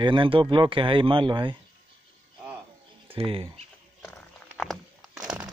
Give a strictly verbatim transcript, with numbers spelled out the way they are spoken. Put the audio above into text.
Vienen dos bloques ahí malos ahí. Ah. Sí.